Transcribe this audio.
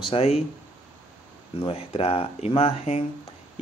Ahí nuestra imagen.